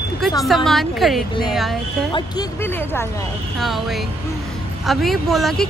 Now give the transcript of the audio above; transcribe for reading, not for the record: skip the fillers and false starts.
कुछ सामान खरीदने आए थे और केक भी ले जाना है। हाँ वही, अभी बोला कि।